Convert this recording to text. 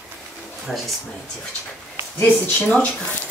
Ложись, моя девочка. 10 щеночков.